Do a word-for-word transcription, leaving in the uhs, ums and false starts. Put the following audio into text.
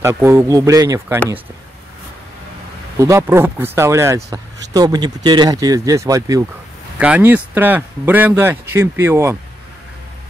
Такое углубление в канистре. Туда пробка вставляется, чтобы не потерять ее здесь в опилках. Канистра бренда Чемпион.